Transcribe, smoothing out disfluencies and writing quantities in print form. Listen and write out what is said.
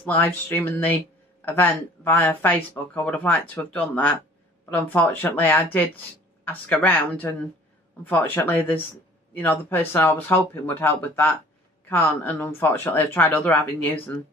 Live streaming the event via Facebook. I would have liked to have done that, but unfortunately I did ask around, and unfortunately there's, you know, the person I was hoping would help with that can't, and unfortunately I've tried other avenues and